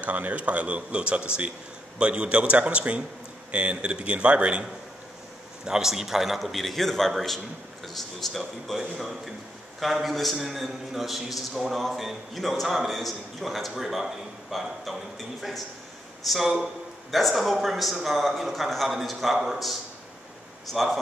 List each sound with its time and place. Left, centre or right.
0.0 s speech: right
5.7 s a man's voice: centre